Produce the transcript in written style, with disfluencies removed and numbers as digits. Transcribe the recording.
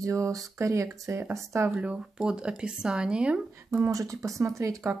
Видео с коррекцией оставлю под описанием. Вы можете посмотреть, как